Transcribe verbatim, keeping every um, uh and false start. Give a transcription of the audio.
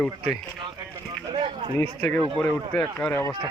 উঠতে, নিচ থেকে উপরে উঠতে একেবারে অবস্থা।